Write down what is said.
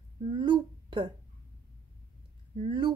Loupe. Loupe.